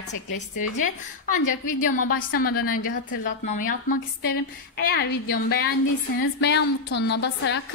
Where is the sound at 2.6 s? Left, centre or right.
Left.